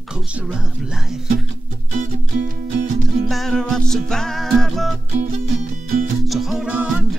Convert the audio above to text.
Coaster of life. It's a matter of survival. So hold on.